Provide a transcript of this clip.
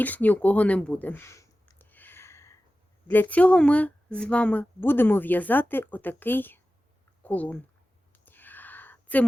Більш ні у кого не буде. Для цього ми з вами будемо в'язати отакий кулон. Це